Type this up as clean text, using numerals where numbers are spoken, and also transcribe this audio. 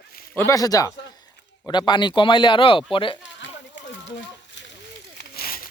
ওই পাশে যা, ওটা পানি কমাইলে আরো পরে।